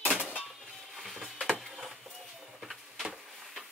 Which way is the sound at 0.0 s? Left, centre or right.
Right.